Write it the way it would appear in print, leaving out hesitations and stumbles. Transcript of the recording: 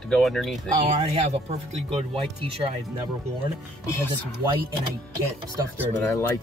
To go underneath it. I already have a perfectly good white t-shirt I've never worn because it's white and I get stuff dirty. But I like.